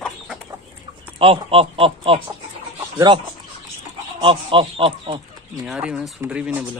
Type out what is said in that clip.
आओ आओ आओ आओ जरा आओ आओ आओ आओ। नहीं आ रही, मैं सुन रही भी नहीं बुला।